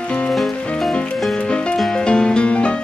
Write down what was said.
(no speech)